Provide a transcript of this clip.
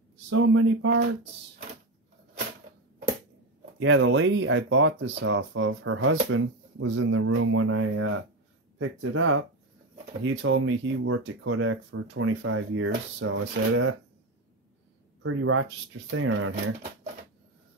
So many parts. Yeah, the lady I bought this off of, her husband was in the room when I picked it up. He told me he worked at Kodak for 25 years, so I said, pretty Rochester thing around here.